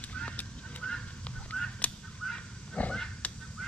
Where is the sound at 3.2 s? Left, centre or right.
Left.